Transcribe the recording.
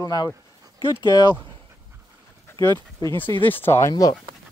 Now, good girl. Good. But you can see this time, look.